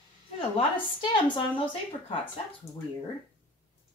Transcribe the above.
There's a lot of stems on those apricots. That's weird.